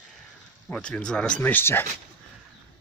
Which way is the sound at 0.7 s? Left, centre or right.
Centre.